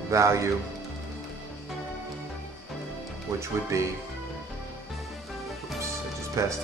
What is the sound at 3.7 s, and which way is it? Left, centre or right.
Speech, right.